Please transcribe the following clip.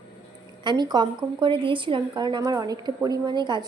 আমি কম কম করে দিয়েছিলাম, কারণ আমার অনেকটা পরিমাণে গাজর।